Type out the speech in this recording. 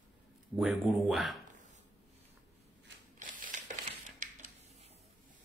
Gwe guluwa?